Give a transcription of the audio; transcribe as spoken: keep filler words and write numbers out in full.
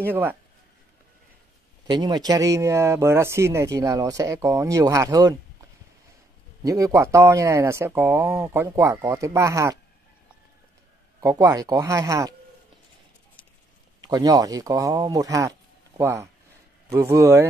Nha các bạn. Thế nhưng mà cherry Brazil này thì là nó sẽ có nhiều hạt hơn. Những cái quả to như này là sẽ có có những quả có tới ba hạt, có quả thì có hai hạt, quả nhỏ thì có một hạt, quả vừa vừa ấy.